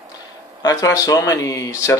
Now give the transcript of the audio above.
I try so many.